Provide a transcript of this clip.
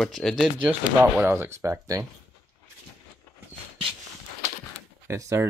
Which it did just about what I was expecting. It started